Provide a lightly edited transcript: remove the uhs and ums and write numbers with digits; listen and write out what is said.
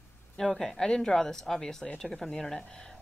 Okay, I didn't draw this, obviously. I took it from the internet.